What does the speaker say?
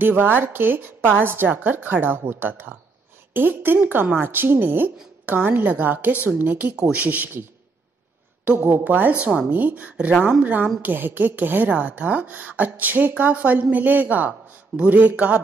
दीवार के पास जाकर खड़ा होता था। एक दिन कमाची ने कान लगा के सुनने की कोशिश की तो गोपाल स्वामी राम राम कह के कह रहा था, अच्छे का फल मिलेगा, बुरे का।